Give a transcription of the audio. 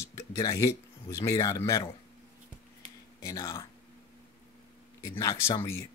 That I hit was made out of metal, and it knocked some of the